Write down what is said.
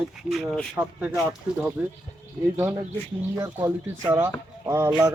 7 থেকে 8 ফিট হবে। এই ধরনের যে প্রিমিয়ার কোয়ালিটির চারা লাগা।